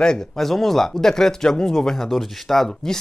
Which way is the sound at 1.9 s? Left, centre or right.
Centre.